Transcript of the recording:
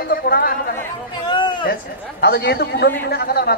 ᱫᱚ ᱠᱚᱲᱟᱣᱟᱜ ᱦᱚᱸ ᱜᱟᱱᱚᱜᱼᱟ᱾ ᱦᱮᱸ ᱥᱮ? ᱟᱫᱚ ᱡᱮᱦᱮᱛᱩ ᱠᱩᱱᱟᱹᱢᱤ ᱢᱮᱱᱟᱜ ᱟᱠᱟᱫᱟ, ᱚᱱᱟ